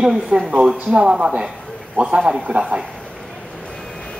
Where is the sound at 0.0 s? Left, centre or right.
Centre.